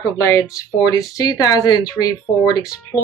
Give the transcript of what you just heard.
Blades for this 2003 Ford Explorer.